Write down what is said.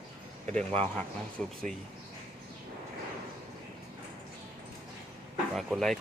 กระเดื่องวาล์วหักนะสูบ4ฝากกดไลค์